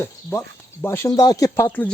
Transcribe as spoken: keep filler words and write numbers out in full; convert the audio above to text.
Ba- başındaki patlıcan.